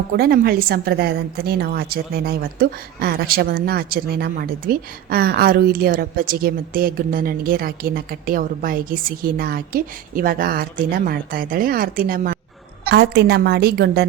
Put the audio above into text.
ಕೂಡ ನಮ್ಮ ಹಳ್ಳಿ ಸಂಪ್ರದಾಯದಂತಲೇ ನಾವು ಆಚರಣೆನ ಇವತ್ತು ರಕ್ಷಾಬಂಧನ ಆಚರಣೆನ ಮಾಡಿದ್ವಿ. ಆರು ಇಲ್ಲಿ ಅವರ ಅಪ್ಪಾಜಿಗೆ ಮತ್ತು ಗುಂಡಣ್ಣನಿಗೆ ರಾಖಿನ ಕಟ್ಟಿ ಅವ್ರ ಬಾಯಿಗೆ ಸಿಹಿನ ಹಾಕಿ ಇವಾಗ ಆರತಿನ ಮಾಡ್ತಾ ಇದ್ದಾಳೆ. ಆರತಿನ ಮಾಡಿ ಗುಂಡನ.